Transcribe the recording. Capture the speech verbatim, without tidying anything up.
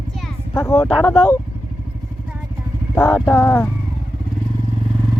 থাকো, টাটা দাও, টাটা।